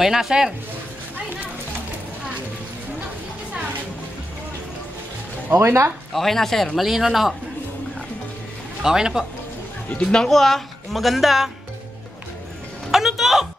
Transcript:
Okay na, sir. Okay na? Okay na, sir. Malinaw na ho. Okay na po. Titignan ko ah, kung maganda. Ano to?